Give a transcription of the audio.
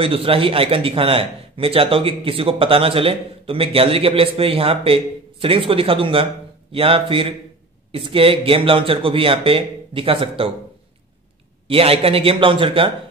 कोई दूसरा ही आइकन दिखाना है, मैं चाहता हूँ कि किसी को पता ना चले, तो मैं गैलरी के प्लेस पे यहाँ पे सेटिंग्स को दिखा दूंगा या फिर इसके गेम लॉन्चर को भी यहाँ पे दिखा सकता हूँ। ये आइकन है गेम लॉन्चर का।